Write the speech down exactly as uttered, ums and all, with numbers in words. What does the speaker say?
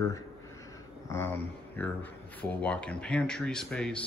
Um, your full walk-in pantry space.